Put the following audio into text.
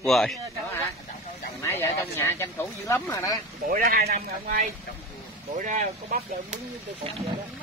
Rồi. Nãy giờ trong nhà tranh thủ dữ lắm rồi đó. Bụi đó 2 năm rồi ông ơi. Bụi đó có bắp rồi bứng với tôi cục vậy đó.